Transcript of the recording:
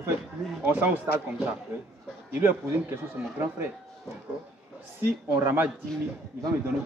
On s'en au stade comme ça. Il lui a posé une question, c'est mon grand frère. Si on ramasse 10 000, il va me donner.